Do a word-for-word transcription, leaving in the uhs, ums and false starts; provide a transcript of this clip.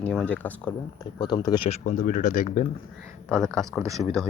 নিয়ম অনুযায়ী কাজ করবেন। তাই প্রথম থেকে শেষ পর্যন্ত ভিডিওটা দেখবেন, তাহলে কাজ করতে সুবিধা হয়।